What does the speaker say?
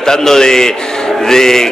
Tratando de